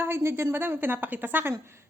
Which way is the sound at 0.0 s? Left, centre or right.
Right.